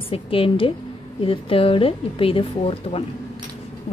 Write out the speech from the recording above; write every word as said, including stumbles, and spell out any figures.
Second, இது third, இப்போ இது ஃபோர்த் ஒன்.